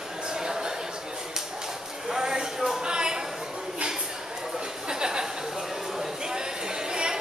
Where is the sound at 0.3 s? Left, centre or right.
Right.